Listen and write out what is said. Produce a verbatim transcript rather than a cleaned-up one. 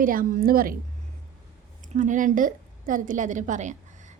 വിരാമം എന്ന് പറയും. അങ്ങനെ രണ്ട് തരത്തിൽ അതിനെ പറയാം.